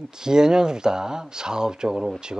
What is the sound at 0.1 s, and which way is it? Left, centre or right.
Speech, centre.